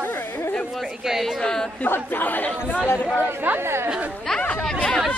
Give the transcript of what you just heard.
It was pretty good.